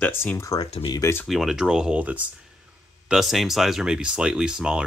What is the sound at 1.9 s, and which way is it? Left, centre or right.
Speech, right.